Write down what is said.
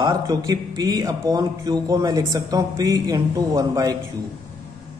क्योंकि P upon Q को मैं लिख सकता हूं P into 1 by Q।